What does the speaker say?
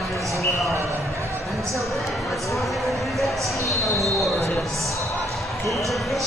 As well. Until then, let's go ahead and do the team awards. The division.